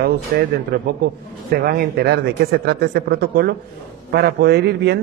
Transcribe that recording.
Ustedes dentro de poco se van a enterar de qué se trata ese protocolo para poder ir viendo.